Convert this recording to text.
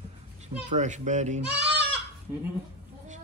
Some fresh bedding.